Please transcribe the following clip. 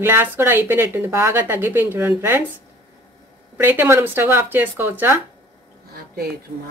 Glass కూడా అయిపోయినట్టుంది, బాగా తగ్గిపోయింది చూడండి ఫ్రెండ్స్. ఇప్పుడైతే మనం స్టవ్ ఆఫ్ చేసుకోవచ్చా? ఆఫ్ చేయొచ్చు.